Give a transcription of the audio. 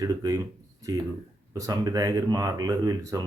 ഏറ്റെടുക്കുകയും ചെയ്തു. ഇപ്പോൾ സംവിധായകർ മാറൽ ഒരു വലിയ സംഭവം.